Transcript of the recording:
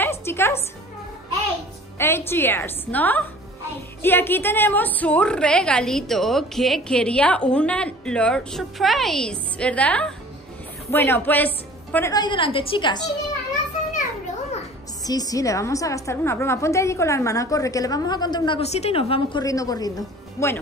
Chicas? 8. 8 years, ¿no? Y aquí tenemos su regalito que quería una Lord Surprise, ¿verdad? Bueno, pues ponedlo ahí delante, chicas. Y le vamos a hacer una broma. Sí, le vamos a gastar una broma. Ponte allí con la hermana, corre, que le vamos a contar una cosita y nos vamos corriendo, corriendo. Bueno.